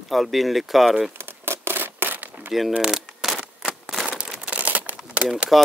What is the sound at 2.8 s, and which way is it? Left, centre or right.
Speech, centre.